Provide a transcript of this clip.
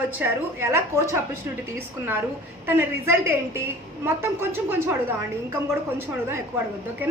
వచ్చారు, ఎలా coach opportunity తీసుకున్నారు, తన రిజల్ట్ ఏంటి, మొత్తం కొంచెం కొంచెం అడుగుదామండి. ఇన్కమ్ కూడా కొంచెం అడుగుదాం, ఎక్కువ అడగద్దు, ఓకేనా?